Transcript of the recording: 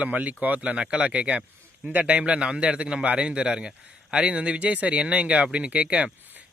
மல்லி கோவத்தில் நக்கலாக கேட்க, இந்த டைமில் நான் அந்த இடத்துக்கு நம்ம அரவிந்த் வராருங்க. அரவிந்த் வந்து விஜய் சார் என்ன இங்கே அப்படின்னு கேட்க,